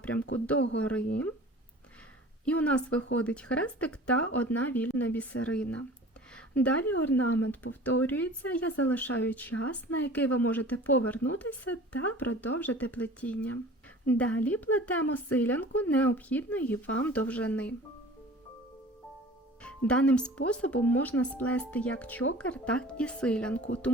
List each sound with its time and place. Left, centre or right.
0.0 s speech: centre
2.4 s speech: centre
7.4 s speech: left
7.9 s speech: centre
19.6 s speech: centre